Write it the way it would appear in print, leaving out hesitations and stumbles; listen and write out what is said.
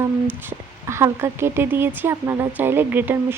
হালকা কেটে দিয়েছি। আপনারা চাইলে গ্রেটার।